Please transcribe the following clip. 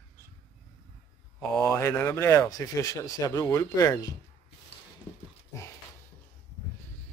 Ó, Renan Gabriel, se fechar, se abrir o olho, perde.